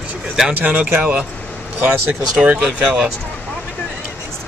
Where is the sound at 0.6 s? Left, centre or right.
Right.